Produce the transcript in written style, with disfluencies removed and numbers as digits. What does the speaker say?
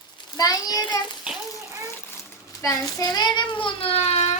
Ben yerim. Ben severim bunu.